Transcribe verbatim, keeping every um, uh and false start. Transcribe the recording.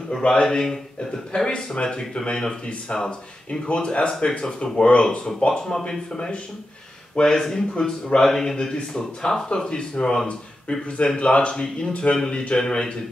Arriving at the perisomatic domain of these cells encodes aspects of the world, so bottom-up information, whereas inputs arriving in the distal tuft of these neurons represent largely internally generated